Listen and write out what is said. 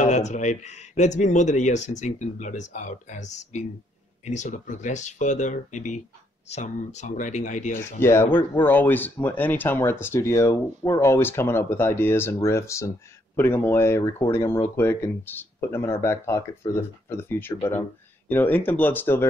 That's right. It's been more than a year since Inked in Blood is out. Has been any sort of progress further? Maybe some songwriting ideas? Yeah, we're always, anytime we're at the studio, we're always coming up with ideas and riffs and putting them away, recording them real quick, and just putting them in our back pocket for the future. But you know, Inked in Blood's still very